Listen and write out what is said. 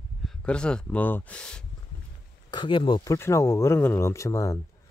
그래서 뭐 크게 뭐 불편하고 그런 거는 없지만.